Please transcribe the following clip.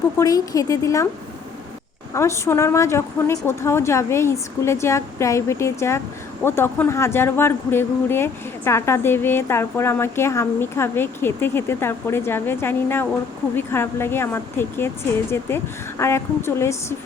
করেই খেতে দিলাম। আমার সোনার মা যখনই কোথাও যাবে, স্কুলে যাক প্রাইভেটে যাক, ও তখন হাজারবার ঘুরে ঘুরে টাটা দেবে, তারপর আমাকে হাম্মি খাবে, খেতে খেতে তারপরে যাবে। জানি না, ওর খুবই খারাপ লাগে আমার থেকে ছেড়ে যেতে। আর এখন চলে এসেছি।